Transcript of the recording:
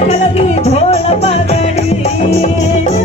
घालदी धोळ पगडी।